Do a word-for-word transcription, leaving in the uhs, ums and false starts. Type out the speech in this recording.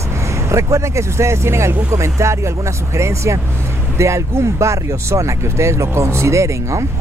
Recuerden que si ustedes tienen algún comentario, alguna sugerencia de algún barrio, zona que ustedes lo consideren, ¿no?